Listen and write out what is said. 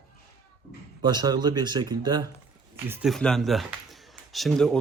Başarılı bir şekilde istiflendi. Şimdi.